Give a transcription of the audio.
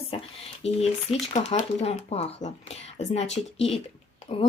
І свічка гарно пахла. Значить, і